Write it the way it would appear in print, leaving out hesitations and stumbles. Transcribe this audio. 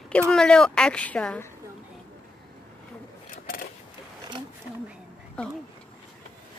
Give them a little extra. Don't film him. Oh.